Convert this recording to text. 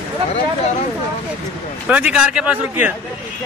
पलक जी car के पास रुकिए।